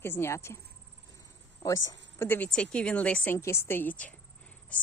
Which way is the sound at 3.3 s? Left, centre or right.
Left.